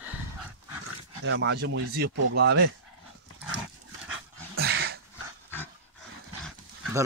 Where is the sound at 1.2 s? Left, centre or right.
Right.